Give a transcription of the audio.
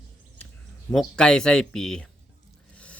หมกไก่ใส่ปี